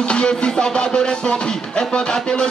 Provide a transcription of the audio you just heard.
Que esse Salvador é pop, é fã da Taylor.